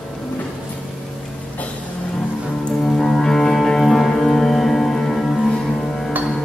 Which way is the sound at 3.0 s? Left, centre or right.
Centre.